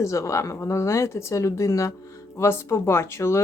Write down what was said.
За вами. Вона, знаєте, ця людина вас побачила.